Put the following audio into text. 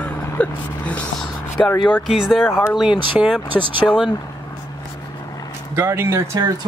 Got our Yorkies there, Harley and Champ, just chilling, guarding their territory.